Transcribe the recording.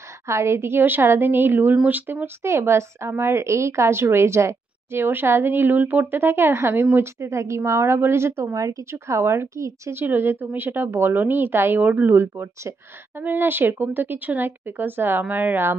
আর এদিকে ও সারাদিন এই লুল মুছতে মুছতে বাস আমার এই কাজ রয়ে যায় যে ও সারাদিন এই লুল পড়তে থাকে আর আমি মুছতে থাকি। মা ওরা বলে যে তোমার কিছু খাওয়ার কি ইচ্ছে ছিল যে তুমি সেটা বলোনি, তাই ওর লুল পড়ছে। আমি বলি না, সেরকম তো কিছু না, because আমার।